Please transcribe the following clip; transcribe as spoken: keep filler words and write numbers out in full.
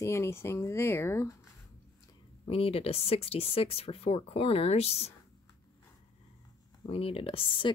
See anything there. We needed a sixty-six for four corners. We needed a six.